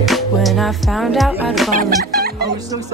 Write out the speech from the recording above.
When I found out I'd fallen. I was so.